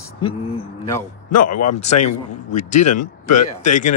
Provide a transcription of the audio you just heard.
No. No, I'm saying we didn't, but they're going